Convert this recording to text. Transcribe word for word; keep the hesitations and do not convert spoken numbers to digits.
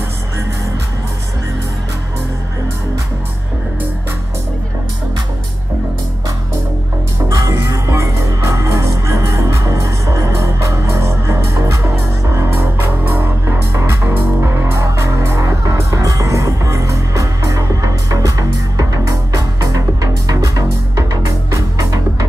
(no speech)